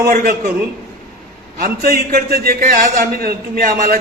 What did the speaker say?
वर्ग करून आमचं इकडचं जे काही आज आम्ही तुम्ही आम्हाला.